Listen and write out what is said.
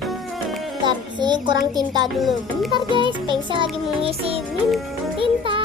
Bentar, sini kurang tinta dulu. Bentar guys, Pengsa lagi mengisi tinta.